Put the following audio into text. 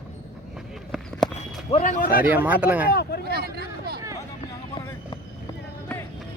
சரியா மாட்டலைங்க.